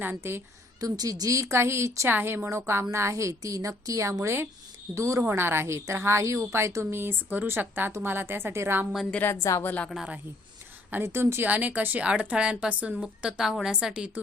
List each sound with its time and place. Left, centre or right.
0.0 s a woman's voice: right
0.8 s a woman's voice: right
8.9 s a woman's voice: centre
9.3 s a woman's voice: left
9.6 s a woman's voice: centre
10.9 s a woman's voice: right
11.4 s a woman's voice: centre